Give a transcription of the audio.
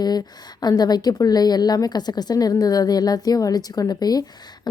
அந்த வைக்கப்புல் எல்லாமே கசகசன்னு இருந்தது. அது எல்லாத்தையும் வலிச்சு கொண்டு போய்.